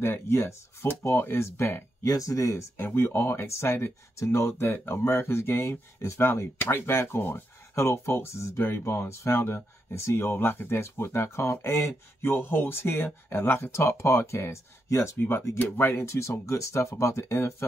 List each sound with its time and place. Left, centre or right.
0.0 s speech: left
0.8 s speech: left
3.0 s speech: left
7.7 s speech: left
12.3 s speech: left
15.1 s speech: left
16.1 s speech: left
16.9 s speech: left